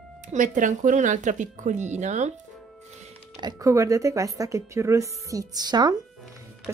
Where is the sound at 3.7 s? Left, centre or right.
Right.